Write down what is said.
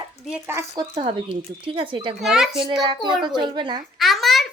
দিয়ে কাজ করতে হবে কিন্তু, ঠিক আছে? এটা ঘরে ফেলে রাখলে তো চলবে না। আমার।